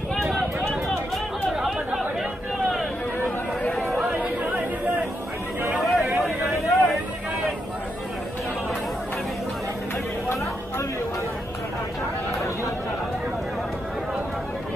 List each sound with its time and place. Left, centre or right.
0.8 s chatter: centre
3.7 s chatter: centre
5.8 s a sound: centre
6.1 s vehicle: centre